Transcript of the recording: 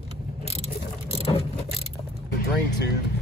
The drain tube.